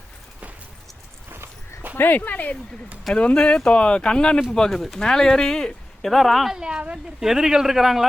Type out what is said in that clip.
ஏய், இது வந்து கண்காணிப்பு பார்க்குது. மேலே ஏறி ஏதாவது எதிரிகள் இருக்கிறாங்களா?